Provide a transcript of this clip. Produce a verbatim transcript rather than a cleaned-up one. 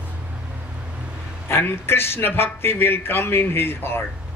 And Krishna Bhakti will come in his heart.